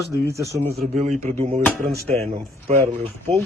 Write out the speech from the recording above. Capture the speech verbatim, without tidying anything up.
Дивіться, що ми зробили і придумали з кронштейном. Вперли в пол.